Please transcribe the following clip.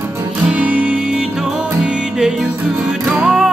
一人で行く。